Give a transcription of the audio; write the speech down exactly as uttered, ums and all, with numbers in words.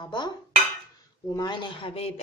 مع بعض. ومعانا يا حبايب.